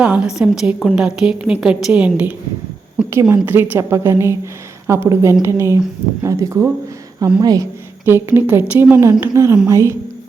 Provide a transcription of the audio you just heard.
ఆలస్యం చేయకుండా కేక్ని కట్ చేయండి ముఖ్యమంత్రి చెప్పగానే అప్పుడు వెంటనే అదిగో అమ్మాయి కేక్ని కట్ చేయమని అంటున్నారు అమ్మాయి.